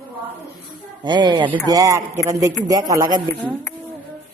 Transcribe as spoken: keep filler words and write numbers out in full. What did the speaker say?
এই আরে দেখ কিরম দেখি, দেখ আলাদা দেখি।